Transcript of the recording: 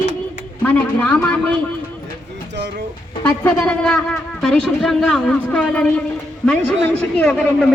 మన గ్రామాన్ని పచ్చదనంగా పరిశుభ్రంగా ఉంచుకోవాలని మనిషి మనిషికి ఒక రెండు.